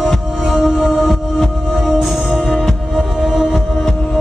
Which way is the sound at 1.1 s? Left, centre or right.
Centre.